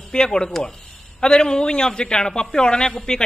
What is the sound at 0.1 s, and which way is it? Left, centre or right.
A man's voice, centre.